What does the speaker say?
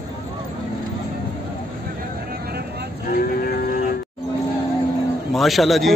माशाल्लाह जी।